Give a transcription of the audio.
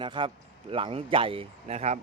นะครับ หลังใหญ่นะครับ